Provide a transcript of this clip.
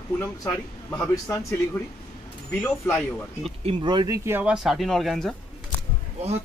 Poonam sari, Mahavir Sthan, Siliguri, below flyover. Embroidery किया हुआ satin organza, बहुत।